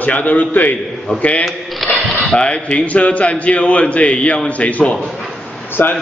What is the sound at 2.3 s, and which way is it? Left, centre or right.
A man's voice, left.